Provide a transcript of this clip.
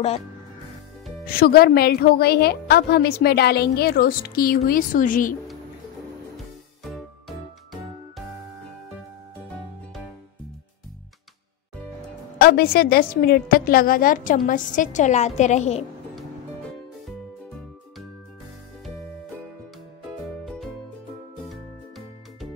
Sugar melt हो गई है। अब हम इसमें डालेंगे रोस्ट की हुई सूजी। अब इसे 10 मिनट तक लगातार चम्मच से चलाते रहें।